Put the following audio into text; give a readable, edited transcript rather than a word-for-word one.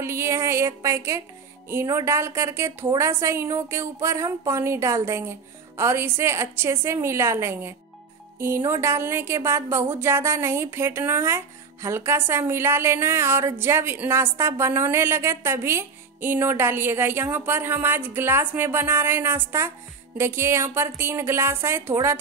लिए हैं एक पैकेट। इनो डाल करके थोड़ा सा इनो के ऊपर हम पानी डाल देंगे और इसे अच्छे से मिला लेंगे। इनो डालने के बाद बहुत ज़्यादा नहीं फेंटना है, हल्का सा मिला लेना है और जब नाश्ता बनाने लगे तभी इनो डालिएगा। यहाँ पर हम आज ग्लास में बना रहे हैं नाश्ता। देखिए यहाँ पर 3 ग्लास है, थोड़ा।